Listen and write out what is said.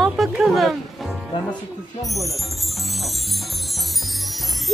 Al bakalım. Ben nasıl tutuyorum böyle.